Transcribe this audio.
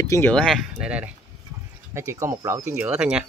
Chính giữa ha, đây đây đây, nó chỉ có một lỗ chính giữa thôi nha.